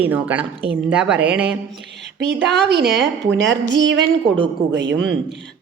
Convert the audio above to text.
നോക്കണം. എന്താ പറയണേ? പിതാവിന് പുനർജീവൻ കൊടുക്കുകയും.